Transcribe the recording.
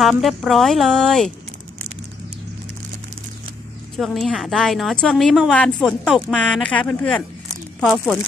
ำเรียบร้อยเลย ช่วงนี้หาได้เนาะช่วงนี้เมื่อวานฝนตกมานะคะเพื่อนๆ พอฝน